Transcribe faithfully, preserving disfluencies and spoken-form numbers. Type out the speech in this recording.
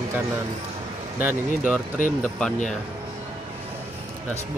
Kanan. Dan ini door trim depannya. Dashboard.